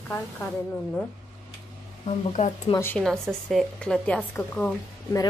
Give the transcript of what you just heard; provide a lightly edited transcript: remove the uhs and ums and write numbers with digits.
Care nu. Am băgat mașina să se clătească, că mereu.